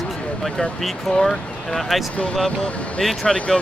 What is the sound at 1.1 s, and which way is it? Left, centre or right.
Speech, left.